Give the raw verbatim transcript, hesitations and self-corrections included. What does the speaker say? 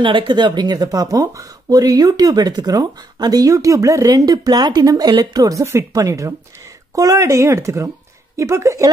நடக்குது அப்படிங்கிறத பார்ப்போம். ஒரு யூடியூப் எடுத்துக்கிறோம். அந்த யூடியூப்ல ரெண்டு பிளாட்டினம் எலக்ட்ரோட்ஸை ஃபிட் பண்ணிடுறோம். கொலாய்டையும் எடுத்துக்கிறோம். இப்போ.